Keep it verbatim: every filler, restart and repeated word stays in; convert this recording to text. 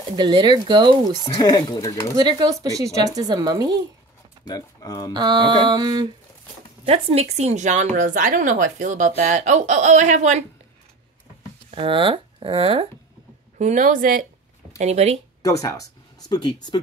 Glitter Ghost. Glitter Ghost. Glitter Ghost, but she's Wait, what? dressed as a mummy? That, um, okay. Um, that's mixing genres. I don't know how I feel about that. Oh, oh, oh, I have one. Uh, uh, who knows it? Anybody? Ghost House. Spooky, spooky.